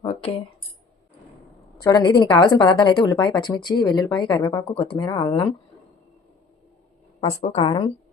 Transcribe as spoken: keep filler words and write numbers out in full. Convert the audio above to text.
Okay, చూడండి, దీనికి కావాల్సిన పదార్థాలు అయితే ఉల్లిపాయ, పచ్చిమిర్చి, వెల్లుల్లిపాయ, కరివేపాకు, కొత్తిమీర, అల్లం, పసుపు, కారం.